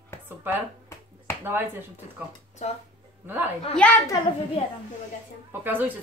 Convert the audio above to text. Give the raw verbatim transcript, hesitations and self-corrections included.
Super. Dawajcie szybciutko. Co? No dalej. Ja teraz wybieram. Pokazujcie.